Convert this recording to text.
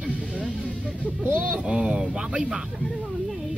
ओ वाह भाई वाह।